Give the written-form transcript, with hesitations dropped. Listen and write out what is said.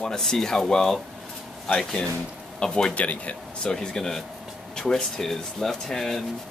Want to see how well I can avoid getting hit. So he's going to twist his left hand.